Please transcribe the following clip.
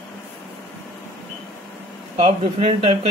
आप different type का।